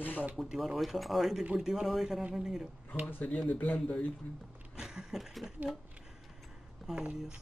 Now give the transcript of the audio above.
Para cultivar ovejas. Ay, de cultivar ovejas era re negro. No, salían de planta, ¿viste? Ay, Dios.